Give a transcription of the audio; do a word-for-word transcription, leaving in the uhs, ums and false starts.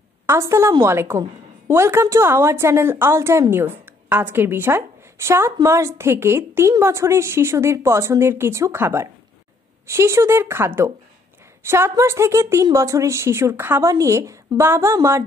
আসসালামু আলাইকুম, welcome to our channel All Time News. আজকের বিষয় সাত মাস থেকে তিন বছরের শিশুদের পছন্দের কিছু খাবার। শিশুদের খাদ্য। সাত মাস থেকে তিন বছরের শিশুর খাবার নিয়ে বাবা মার।